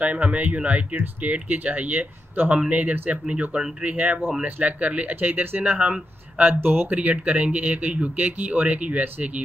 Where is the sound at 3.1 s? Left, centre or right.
Right.